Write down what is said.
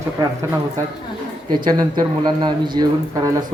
प्रार्थना होतात. त्याच्यानंतर मुलांना आम्ही जेवण करायला.